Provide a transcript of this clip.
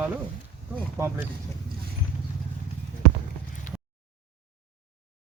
Pamphlet ఇచ్చారు.